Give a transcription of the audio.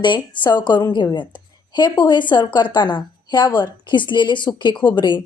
सर्व करून घेऊयात. हे पोहे सर्व करताना ह्यावर खिसलेले सुके खोबरे.